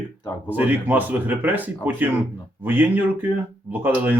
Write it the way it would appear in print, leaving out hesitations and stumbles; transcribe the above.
Так, Це рік масових репресій, потім Абсолютно. воєнні роки, блокада.